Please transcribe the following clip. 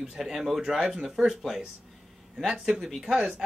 Had MO drives in the first place. And that's simply because